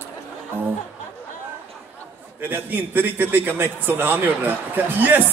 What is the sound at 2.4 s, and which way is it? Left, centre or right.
A man's voice, right.